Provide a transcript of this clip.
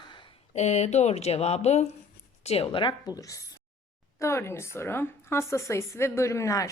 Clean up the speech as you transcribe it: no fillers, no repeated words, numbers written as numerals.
Doğru cevabı C olarak buluruz. Dördüncü soru. Hasta sayısı ve bölümler.